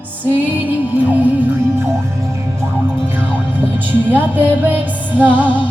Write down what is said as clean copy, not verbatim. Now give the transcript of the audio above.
Синіх гір, хочу я тебе в снах.